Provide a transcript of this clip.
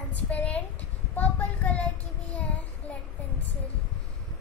Transparent purple colour की भी है लेड पेंसिल।